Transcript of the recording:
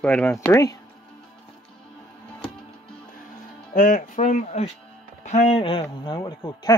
Spider-Man 3. From no, what are they called?